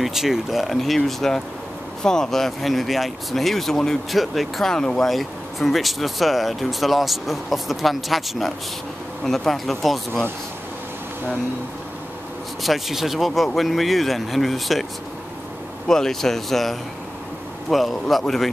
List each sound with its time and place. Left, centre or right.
0.0 s speech: centre
12.6 s speech: centre
15.9 s speech: centre